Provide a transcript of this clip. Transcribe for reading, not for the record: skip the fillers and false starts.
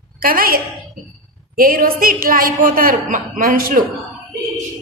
కదా. ఎయిర్ వస్తే ఇట్లా అయిపోతారు మనుషులు.